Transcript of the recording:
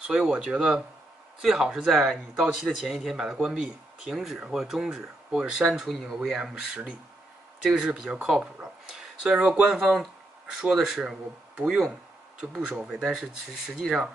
所以我觉得最好是在你到期的前一天把它关闭、停止或者终止或者删除你的 VM 实例，这个是比较靠谱的。虽然说官方说的是我不用就不收费，但是实际上。